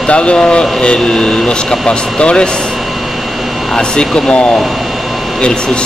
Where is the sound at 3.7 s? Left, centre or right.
Left.